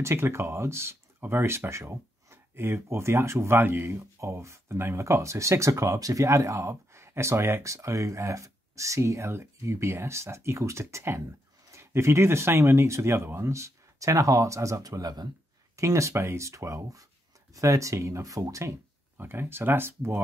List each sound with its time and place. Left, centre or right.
0.0 s speech: right
15.7 s speech: right
19.1 s speech: right